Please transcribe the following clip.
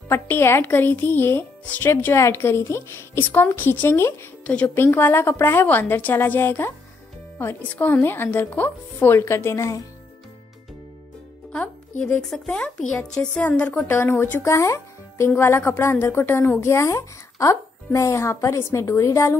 पट्टी ऐड करी थी, ये स्ट्रिप जो ऐड करी थी, इसको हम खींचेंगे तो जो पिंक वाला कपड़ा है वो अंदर चला जाएगा और इसको हमें अंदर को फोल्ड कर देना है। अब ये देख सकते हैं आप, ये अच्छे से अंदर को टर्न हो चुका है, पिंक वाला कपड़ा अंदर को टर्न हो गया है। अब मैं यहाँ पर इसमें डोरी डालूंगी।